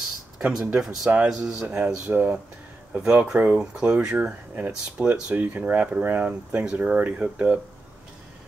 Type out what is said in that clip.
It comes in different sizes. It has a Velcro closure, and it's split so you can wrap it around things that are already hooked up.